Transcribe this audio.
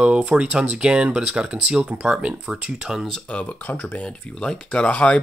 40 tons again, but it's got a concealed compartment for 2 tons of contraband if you would like. Got a high